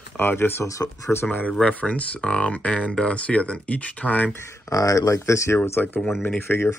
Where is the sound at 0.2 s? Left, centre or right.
Left.